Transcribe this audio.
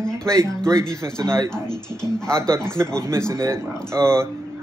Played great defense tonight. I thought the Clippers was missing that.